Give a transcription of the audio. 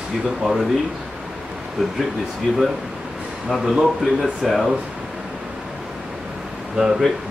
Given orally, the drip is given. Now the low platelet cells, the red